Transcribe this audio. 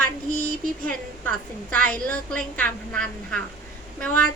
วันที่พี่เพนตัดสินใจเลิกเล่นการพนันค่ะ ไม่ว่า